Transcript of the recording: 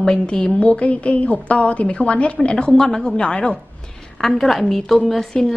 Mình thì mua cái hộp to thì mình không ăn hết, với lại nó không ngon bằng hộp nhỏ này đâu. Ăn cái loại mì tôm Shin.